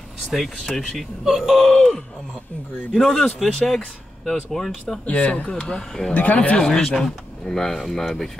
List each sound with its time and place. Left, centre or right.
0.7 s speech: centre
5.0 s speech: left
6.1 s speech: left; by 8.3 s centre